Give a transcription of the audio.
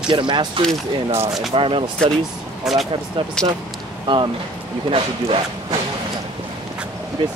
Get a master's in environmental studies, all that type of stuff. You can actually do that.